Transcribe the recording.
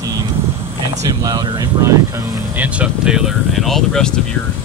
Team and Tim Louder and Brian Cohn and Chuck Taylor and all the rest of your